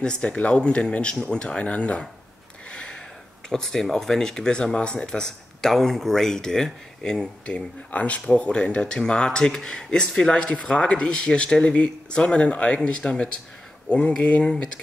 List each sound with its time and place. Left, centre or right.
0.0 s speech: centre
2.7 s a sound: left
3.4 s speech: centre
7.5 s speech: left